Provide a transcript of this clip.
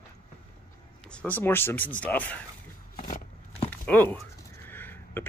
So some more Simpson stuff. Oh, the